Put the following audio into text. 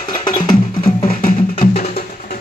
(no speech)